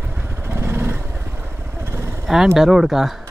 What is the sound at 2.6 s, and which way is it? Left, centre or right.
Speech, centre.